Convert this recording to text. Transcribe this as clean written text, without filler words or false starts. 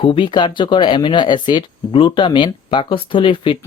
খুবই কার্যকর amino acid glutamine পাকস্থলীর ফিটনেস।